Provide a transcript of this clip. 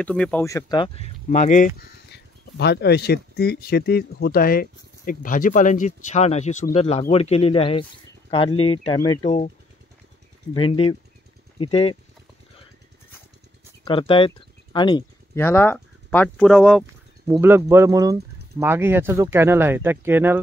तुम्ही पाहू शकता मागे शेती होत आहे. एक भाजीपाल्यांची छान अशी सुंदर लागवड केलेली आहे. कारली, टॅमॅटो, भेंडी इथे करतायत आणि ह्याला पाठपुरावा मुबलक बळ म्हणून मागे ह्याचा जो कॅनल आहे त्या कॅनल.